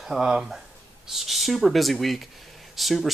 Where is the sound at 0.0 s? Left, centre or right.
Centre.